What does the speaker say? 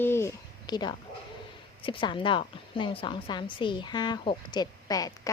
กี่ดอก 13 ดอก 1 2 3 4 5 6 7 8